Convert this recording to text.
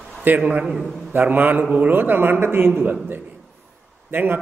තේරුණා නේද? ධර්මානුකූලව තමන්ට තීන්දුව ගත්ත හැකි. දැන්.